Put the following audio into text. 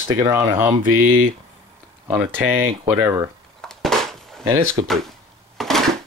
Stick it on a Humvee, on a tank, whatever. And it's complete.